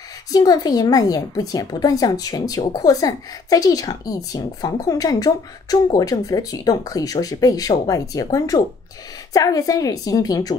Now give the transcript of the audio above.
新冠肺炎蔓延，并且不断向全球扩散，在这场疫情防控战中，中国政府的举动可以说是备受外界关注。在2月3日，习近平主。